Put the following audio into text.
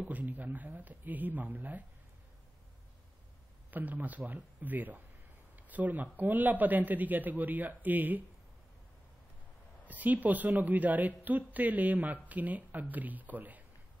کجھ نہیں کرنا ہیگا، تے ایہی معاملہ ہے۔ 15واں سوال vero۔ 16واں، Con la patente di categoria E si possono guidare tutte le macchine agricole.